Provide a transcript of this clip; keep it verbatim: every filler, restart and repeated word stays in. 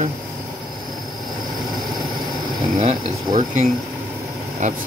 And that is working absolutely.